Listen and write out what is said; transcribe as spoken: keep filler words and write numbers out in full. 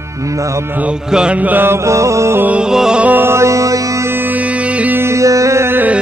نا پوکنډه وای.